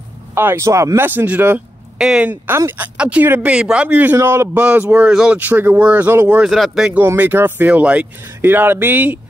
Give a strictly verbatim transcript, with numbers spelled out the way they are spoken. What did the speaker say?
All right, so I messaged her, and I'm I'm keeping it B, bro. I'm using all the buzzwords, all the trigger words, all the words that I think gonna make her feel like, you know what I mean?